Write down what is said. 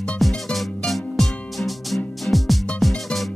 (no speech)